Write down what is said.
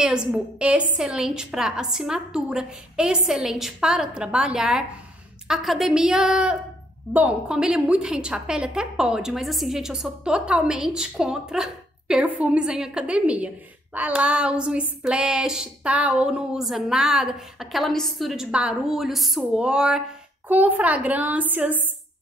Mesmo, excelente para assinatura, excelente para trabalhar. Academia, bom, como ele é muito rente à pele, até pode, mas assim, gente, eu sou totalmente contra perfumes em academia. Vai lá, usa um splash, tá? Ou não usa nada, aquela mistura de barulho, suor, com fragrâncias.